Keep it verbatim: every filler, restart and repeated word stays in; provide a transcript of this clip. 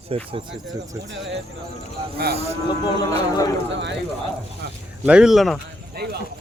சரி சரி சரி சரி சரி. லைவ் இல்லைண்ணா.